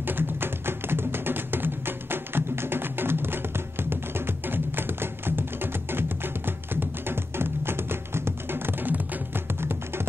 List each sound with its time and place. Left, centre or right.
0.0 s music: right